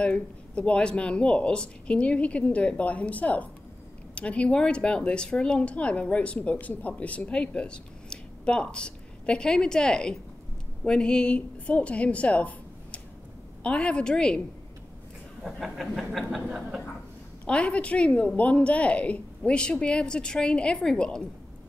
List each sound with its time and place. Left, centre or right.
0.0 s a woman's voice: left
15.4 s a sound: centre
17.5 s speech: centre